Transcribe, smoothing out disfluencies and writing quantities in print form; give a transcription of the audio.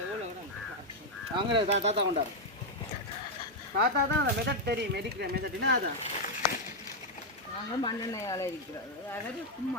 அங்கே தாத்தா கொண்டாரு. தாத்தா தான் அந்த மெத்தட் தெரியும், மெடிக்கிற மெத்தட் என்ன அதான். நாங்கள் மண்ணெண்ணெயால் இருக்கிறது. அவர் சும்மா.